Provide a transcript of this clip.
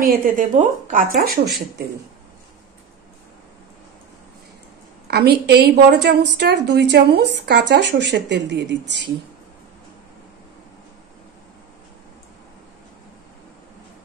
আমি এতে দেব কাঁচা সর্ষের তেল। আমি এই বড় চামচটার 2 চামচ কাঁচা সর্ষের তেল দিয়ে দিচ্ছি।